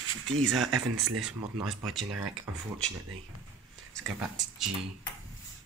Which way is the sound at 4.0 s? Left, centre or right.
Centre.